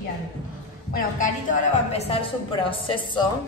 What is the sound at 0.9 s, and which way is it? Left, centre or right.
Music, left.